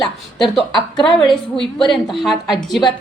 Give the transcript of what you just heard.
तर तो 11 वेळेस होईपर्यंत हात अजिबात.